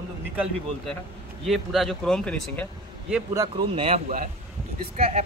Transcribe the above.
लोग निकल भी बोलते हैं। ये पूरा जो क्रोम फिनिशिंग है, ये पूरा क्रोम नया हुआ है। तो इसका।